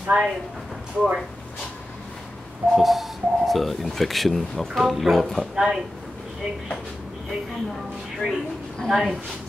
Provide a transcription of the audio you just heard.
9, 4. First, it's an infection of the lower part. 9, 6, 6, 3, 9.